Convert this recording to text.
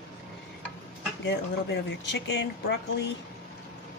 Get a little bit of your chicken, broccoli.